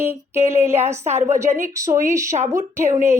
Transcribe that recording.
केलेल्या सार्वजनिक सोयी शाबूत ठेवणे.